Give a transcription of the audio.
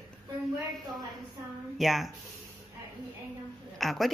When word 度係個山。 Yeah. 啊，快点。